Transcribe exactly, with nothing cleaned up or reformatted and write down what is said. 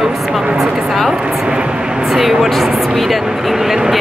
Host mom who took us out to watch the Sweden-England game.